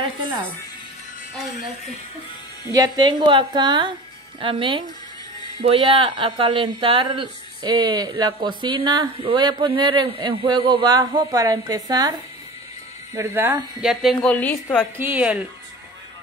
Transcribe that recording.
Este lado. Ay, no sé. Ya tengo acá, amén. Voy a calentar la cocina. Lo voy a poner en fuego bajo para empezar, ¿verdad? Ya tengo listo aquí el...